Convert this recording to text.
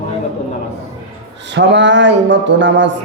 সময় মতো নামাজ।